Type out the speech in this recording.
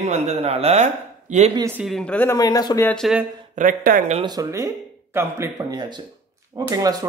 வந்ததுனால ஏபிசிடின்றது நம்ம என்ன சொல்லியாச்சு? ரெக்டாங்கிள்னு சொல்லி கம்ப்ளீட் பண்ணியாச்சு. ஓகேங்களா?